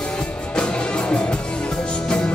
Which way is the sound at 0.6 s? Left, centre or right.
Centre.